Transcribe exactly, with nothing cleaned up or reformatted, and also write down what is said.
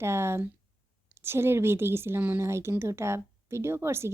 একটা ছেলের বিয়েতে গেছিলাম মনে হয়, কিন্তু ওটা ভিডিও করছি।